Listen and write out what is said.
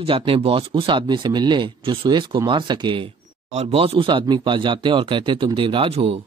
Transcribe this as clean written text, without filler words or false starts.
जाते हैं बॉस उस आदमी से मिलने जो सुयश को मार सके। और बॉस उस आदमी के पास जाते हैं और कहते हैं तुम देवराज हो।